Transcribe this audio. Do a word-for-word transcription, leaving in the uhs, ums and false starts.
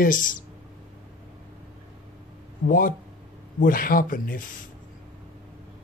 Is what would happen if